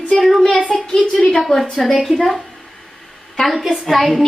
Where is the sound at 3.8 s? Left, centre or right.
Centre.